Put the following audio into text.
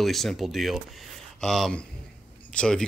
Really simple deal. So if you